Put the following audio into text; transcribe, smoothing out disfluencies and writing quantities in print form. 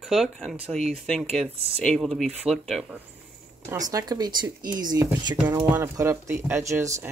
Cook until you think it's able to be flipped over. Now it's not going to be too easy, but you're going to want to put up the edges.